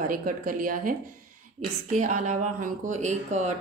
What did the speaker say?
बारीक कट कर लिया है। इसके अलावा हमको एक।